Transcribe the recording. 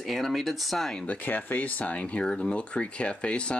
Animated sign, the cafe sign here, the Millcreek Cafe sign.